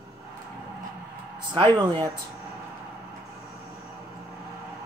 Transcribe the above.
Sky Valiant.